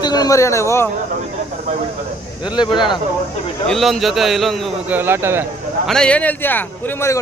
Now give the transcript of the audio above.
ತಿಂಗಳು ಮರಿ ಅಣ್ಣ ಇವು. ಇರ್ಲಿ ಬಿಡೋಣ. ಇಲ್ಲೊಂದು ಜೊತೆ, ಇಲ್ಲೊಂದು ಲಾಟವೆ. ಅಣ್ಣ, ಏನು ಹೇಳ್ತೀಯಾ ಕುರಿ ಮರಿಗಳು?